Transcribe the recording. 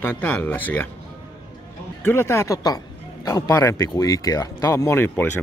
Jotain tällaisia. Kyllä tää on parempi kuin Ikea. Tää on monipuolisempi.